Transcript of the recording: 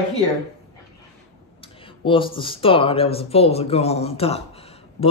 Here was the star that was supposed to go on top.